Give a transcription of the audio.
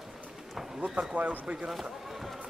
Lupt per koją, užbaigi ranką.